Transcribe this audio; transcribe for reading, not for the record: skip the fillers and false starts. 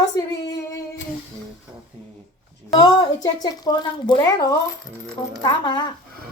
Grocery. So, i-check-check po ng bolero kung tama.